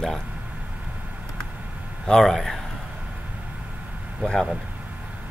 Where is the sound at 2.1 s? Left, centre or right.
Centre.